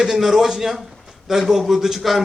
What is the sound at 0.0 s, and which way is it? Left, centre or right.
A man's voice, centre.